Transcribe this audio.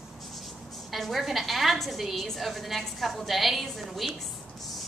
And we're going to add to these over the next couple days and weeks.